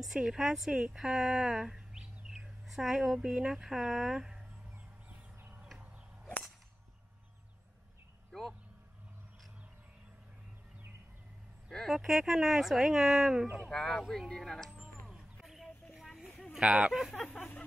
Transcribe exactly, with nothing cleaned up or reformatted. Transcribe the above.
สี่ผ้าสี่ค่ะ ซ้าย โอ บี นะคะ โอเคค่ะนายสวยงาม ครับ วิ่งดีขนาดนั้น ครับ